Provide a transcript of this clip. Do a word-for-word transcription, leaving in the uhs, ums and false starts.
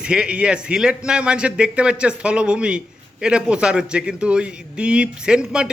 ইয়ে সিলেট নয়, মানুষের দেখতে পাচ্ছে স্থলভূমি, এটা প্রচার হচ্ছে, কিন্তু ওই দ্বীপ সেন্ট মার্টিন।